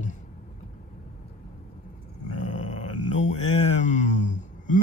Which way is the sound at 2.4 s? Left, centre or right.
Left.